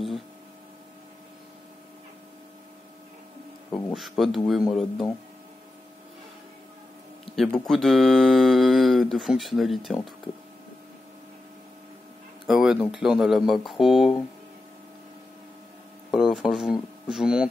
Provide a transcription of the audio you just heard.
Enfin bon, je suis pas doué moi là-dedans. Il y a beaucoup de fonctionnalités en tout cas. Ah ouais, donc là on a la macro. Voilà, enfin je vous montre.